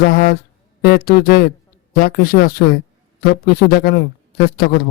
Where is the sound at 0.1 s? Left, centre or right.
Left.